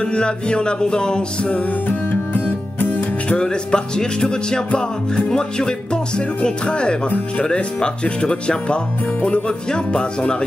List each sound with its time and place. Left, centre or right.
0.0 s music: centre
1.9 s music: left
3.3 s music: centre